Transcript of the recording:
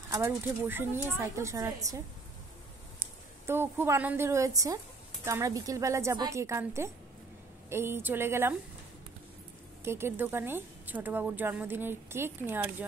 আবার উঠে বসে নিয়ে সাইকেল সারাচ্ছে। তো খুব আনন্দে রয়েছে। তো আমরা বিকেলবেলা যাব কেক আনতে। এই চলে গেলাম কেকের দোকানে ছোটবাবুর জন্মদিনের কেক নেওয়ার জন্য।